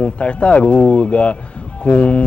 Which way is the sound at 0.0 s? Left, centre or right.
Left.